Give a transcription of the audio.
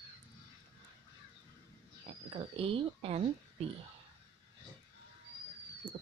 Angle A and B.